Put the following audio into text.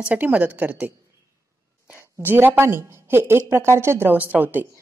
मदत करते. जिरा पाणी हे एक प्रकारचे द्रव स्रवते.